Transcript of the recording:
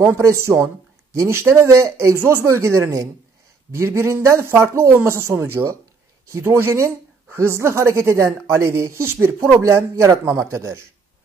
Kompresyon, genişleme ve egzoz bölgelerinin birbirinden farklı olması sonucu hidrojenin hızlı hareket eden alevi hiçbir problem yaratmamaktadır.